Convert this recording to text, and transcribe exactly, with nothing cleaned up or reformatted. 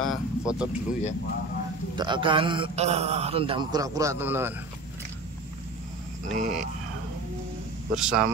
Foto dulu ya. Kita akan uh, rendam kura-kura teman-teman. Ini bersama.